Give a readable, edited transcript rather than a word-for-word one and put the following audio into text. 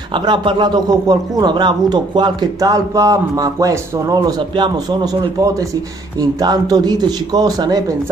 Avrà parlato con qualcuno, avrà avuto qualche talpa, ma questo non lo sappiamo, sono solo ipotesi. Intanto diteci cosa ne pensate.